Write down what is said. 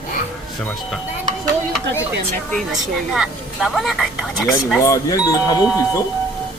진짜 맛있다. 醤油かけてやんなくていいの、醤油。 리안이, 와, 리안이 너 이거 다 먹을 수 있어?